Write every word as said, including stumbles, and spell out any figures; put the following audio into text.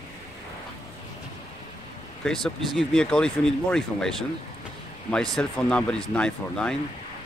Okay, so please give me a call if you need more information. My cell phone number is nine four nine.